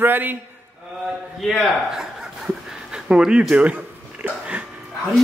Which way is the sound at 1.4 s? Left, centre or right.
Centre.